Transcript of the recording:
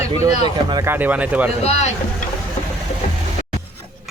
Video দেখে আপনারা কাঠি বানাইতে পারবেন।